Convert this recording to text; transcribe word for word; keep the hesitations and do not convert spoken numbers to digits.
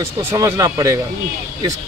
इसको समझना पड़ेगा। इस।